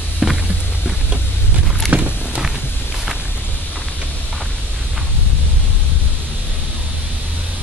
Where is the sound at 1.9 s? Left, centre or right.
Right.